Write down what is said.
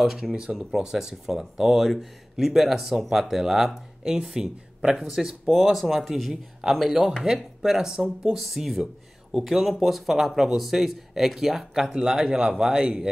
Diminuição do processo inflamatório, liberação patelar, enfim, para que vocês possam atingir a melhor recuperação possível. O que eu não posso falar para vocês é que a cartilagem ela vai